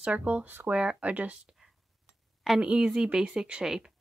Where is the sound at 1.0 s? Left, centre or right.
Right.